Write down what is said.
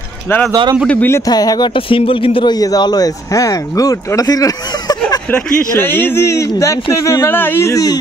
যারা জয়রামবাটি বিলে থাকে হ্যাঁ একটা সিম্বল কিন্তু রয়ে যায় অলওয়েজ। হ্যাঁ গুড, ওটা এটা কি ইজি দেখতে বেড়া ইজি।